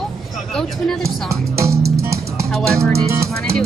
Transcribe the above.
Go to another song. However it is you want to do it.